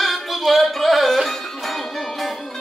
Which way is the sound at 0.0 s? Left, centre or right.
Centre.